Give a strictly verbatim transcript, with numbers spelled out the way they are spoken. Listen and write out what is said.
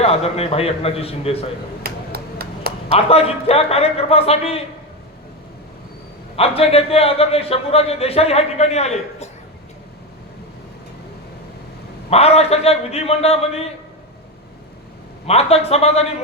आदरणीय भाई एकनाथजी शिंदे साहेब. आता जितक्या कार्यक्रमासाठी आमचे नेते आदरणीय शंभूराजे देसाई ह्या ठिकाणी आले, महाराष्ट्राच्या विधिमंडळामध्ये मातंग समाजाने.